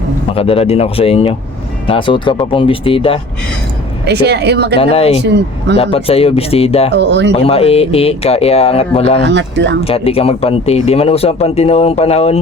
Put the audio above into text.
Makadala din ako sa inyo. Nasuot ka pa pong bestida. Eh siya, eh, maganda Nanay, kasi yung mga dapat sa iyo bestida. Oo, hindi Pag mai ka, iangat mo lang. Angat lang. Kahit di ka magpanty. Di man uso ang panty noong panahon.